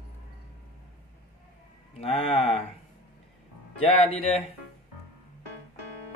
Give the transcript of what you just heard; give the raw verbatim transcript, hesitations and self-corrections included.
Nah, jadi deh.